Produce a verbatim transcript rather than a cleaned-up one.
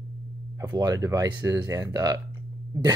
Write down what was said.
Have a lot of devices, and uh,